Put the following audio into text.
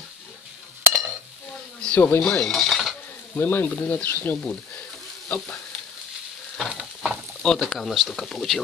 Все, виймаємо. Виймаємо, будемо знати, що з нього буде. Оп. Отака в нас штука вийшла.